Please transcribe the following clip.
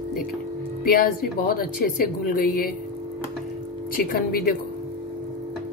देखिए प्याज भी बहुत अच्छे से घुल गई है, चिकन भी देखो।